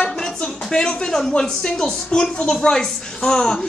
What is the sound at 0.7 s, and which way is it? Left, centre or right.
A man's voice, centre.